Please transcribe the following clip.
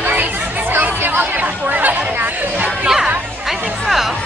Still singing and performing and acting? Yeah, I think so.